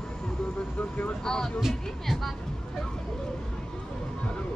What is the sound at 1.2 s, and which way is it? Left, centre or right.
Speech, centre.